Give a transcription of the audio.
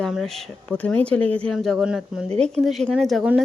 আমরা প্রথমেই চলে গেছিলাম জগন্নাথ মন্দিরে, কিন্তু সেখানে জগন্নাথ।